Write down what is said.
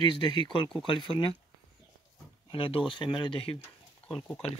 De Hicol cu California. Alea două sunt femele de Hicol cu California.